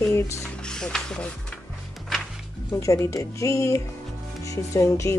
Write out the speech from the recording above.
Page. Jedy did G. She's doing G.